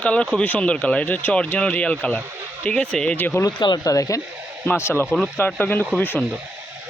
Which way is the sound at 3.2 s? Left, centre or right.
Left.